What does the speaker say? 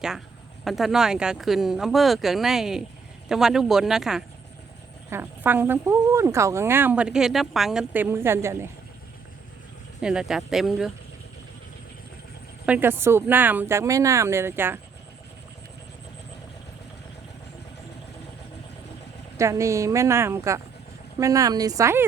จ้ะพันธน้อยก็ขึ้นอำเภอเกืองในจังหวัดอุบลนะคะ ค่ะฟังทั้งพูนเขาก็งามเพิ่นก็เฮ็ดน้ำปังกันเต็มคือกันจ้ะนี่ นี่ละจ้ะเต็มอยู่ เพิ่นก็สูบน้ำจากแม่น้ำนี่ละจ้ะ จ้ะนี่แม่น้ำก็ แม่น้ำนี่ใส